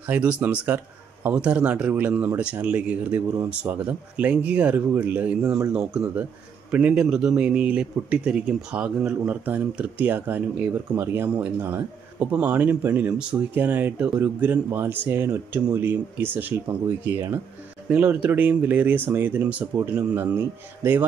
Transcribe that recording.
Hi those, നമസ്കാർ. അവതാർ നാട്ടറിവുകൾ എന്ന നമ്മുടെ ചാനലിലേക്ക് ഹൃദയപൂർവ്വം സ്വാഗതം. ലൈംഗിക അറിവുകളിൽ ഇന്ന് നമ്മൾ നോക്കുന്നത് പെണ്ണിൻ്റെ മൃദുമേനിയിലെ പൊട്ടിത്തെറിക്കും ഭാഗങ്ങൾ ഉണർത്താനും തൃപ്തിയാക്കാനും ഏവർക്കും അറിയാമോ എന്നാണ്. ഒപ്പം ആണിനും പെണ്ണിനും സുഖിക്കാനായിട്ട് ഒരു ഉഗ്രൻ വാത്സ്യായൻ ഒറ്റമൂലിയും ഈ സെഷനിൽ പങ്കുവയ്ക്കുകയാണ്. നിങ്ങളോരുത്തരുടെയും വിലയേറിയ സമയത്തിനും സപ്പോർട്ടിനും നന്ദി. ദയവായി.